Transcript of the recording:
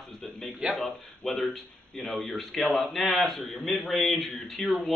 That make this up, whether it's, you know, your scale-out NAS or your mid-range or your tier 1.